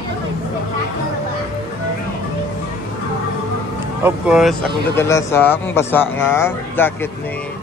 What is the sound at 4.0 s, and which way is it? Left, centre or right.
Speech, centre.